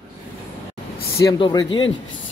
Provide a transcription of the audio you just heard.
Всем добрый день!